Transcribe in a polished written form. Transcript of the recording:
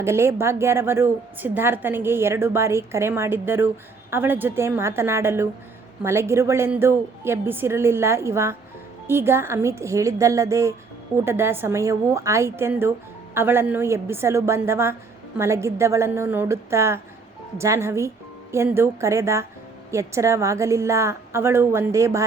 ಆಗಲೇ ಭಾಗ್ಯರವರು ಸಿದ್ಧಾರ್ಥನಿಗೆ ಎರಡು ಬಾರಿ ಕರೆ ಮಾಡಿದ್ದರು ಅವಳ ಜೊತೆ ಮಾತನಾಡಲು. ಮಲಗಿರುವಳೆಂದು ಎಬ್ಬಿಸಿರಲಿಲ್ಲ ಇವ. ಈಗ ಅಮಿತ್ ಹೇಳಿದ್ದಲ್ಲದೆ ಊಟದ ಸಮಯವೂ ಆಯಿತೆಂದು ಅವಳನ್ನು ಎಬ್ಬಿಸಲು ಬಂದವ ಮಲಗಿದ್ದವಳನ್ನು ನೋಡುತ್ತಾ ಜಾಹ್ನವಿ ಎಂದು ಕರೆದ. ಎಚ್ಚರವಾಗಲಿಲ್ಲ ಅವಳು ಒಂದೇ ಬಾರಿ.